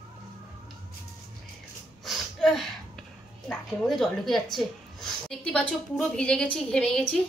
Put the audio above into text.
নাকের মধ্যে জল ঢুকে যাচ্ছে। দেখতে পাচ্ছ পুরো ভিজে গেছি, ঘেমে গেছি।